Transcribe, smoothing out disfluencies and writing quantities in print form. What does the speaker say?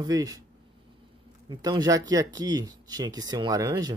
Vez. Então, já que aqui tinha que ser um laranja,